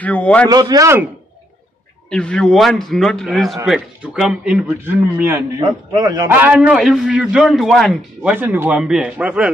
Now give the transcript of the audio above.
You want Plot yangu. If you want not respect to come in between me and you. Weka nyama. Ah, no, if you don't want, wacha nikuambie. My friend.